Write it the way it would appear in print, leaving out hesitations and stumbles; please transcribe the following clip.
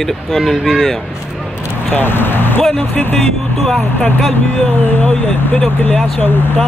Con el video. Chao. Bueno, gente de YouTube, hasta acá el video de hoy. Espero que les haya gustado.